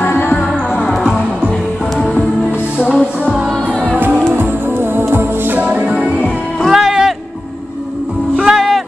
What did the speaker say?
Play it! Play it!